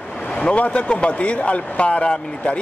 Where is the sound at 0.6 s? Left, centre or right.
Left.